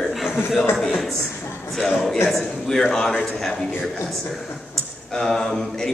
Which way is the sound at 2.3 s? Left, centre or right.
Centre.